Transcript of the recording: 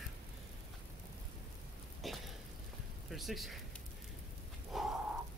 36.